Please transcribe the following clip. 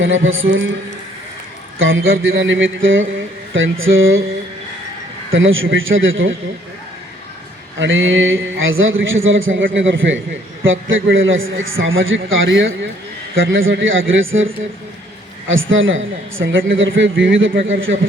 मनापासून कामगार दिनानिमित्त त्यांना शुभेच्छा देतो आणि आझाद रिक्षा चालक संघटनेतर्फे प्रत्येक वेळेला एक सामाजिक कार्य करण्यासाठी अग्रेसर असताना संघटनेतर्फे विविध प्रकारचे आपण.